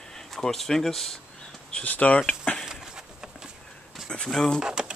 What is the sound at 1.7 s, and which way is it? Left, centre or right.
Speech, left.